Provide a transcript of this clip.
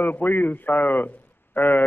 போய்.